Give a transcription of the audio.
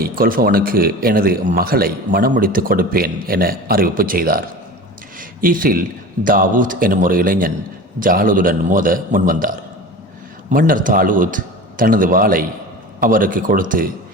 கொல்பவனுக்கு எனது மகளை மணமுடித்துக் கொடுப்பேன் என அறிவிப்பு செய்தார். ஈற்றில் தாவூத் எனும் ஒரு இளைஞன் ஜாலூதுடன் மோத முன்வந்தார். மன்னர் தாலூத் தனது வாளை அவருக்கு கொடுத்து,